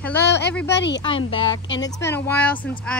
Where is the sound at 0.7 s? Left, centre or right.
Left.